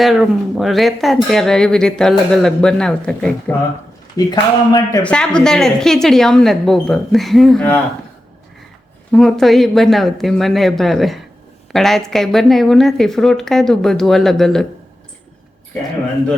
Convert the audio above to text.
રહેતા ને ત્યારે એવી રીતે અલગ અલગ બનાવતા કંઈક. હા, ઈ ખાવા માટે પછી. સાબુદાણા ખીચડી અમને જ બહુ ભાવે. હું તો એ બનાવતી, મને ભાવે, પણ આજ કાંઈ બનાવ્યું નથી. ફ્રૂટ ખાધું બધું અલગ અલગ. કાંઈ વાંધો.